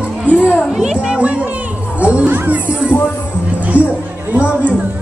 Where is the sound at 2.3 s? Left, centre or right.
Right.